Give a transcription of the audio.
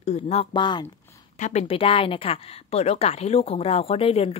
ๆ นอกบ้าน ถ้าเป็นไปได้นะคะ เปิดโอกาสให้ลูกของเราเขาได้เรียน